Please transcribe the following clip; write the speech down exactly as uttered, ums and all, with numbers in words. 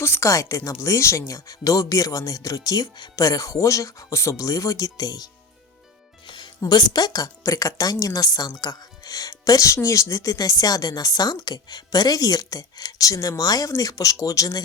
Пускайте наближення до обірваних дротів перехожих, особливо дітей. Безпека при катанні на санках. Перш ніж дитина сяде на санки, перевірте, чи немає в них пошкоджених.